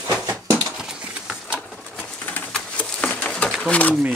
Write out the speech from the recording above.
현미.